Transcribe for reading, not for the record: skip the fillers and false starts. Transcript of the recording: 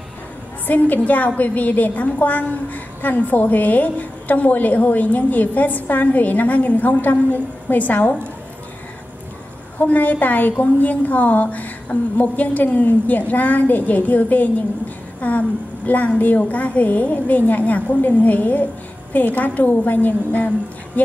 Xin kính chào quý vị đến tham quan thành phố Huế trong mùa lễ hội nhân dịp Festival Huế năm 2016. Hôm nay tại Công viên Thọ, một chương trình diễn ra để giới thiệu về những làn điệu ca Huế, về nhã nhạc cung đình Huế, về ca trù và những dân.